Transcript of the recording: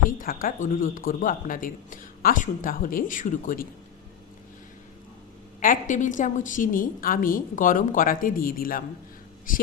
থাকার অনুরোধ করব আপনাদের। আসুন তাহলে শুরু করি। 1 টেবিল চামচ চিনি আমি গরম কড়াতে দিয়ে দিলাম।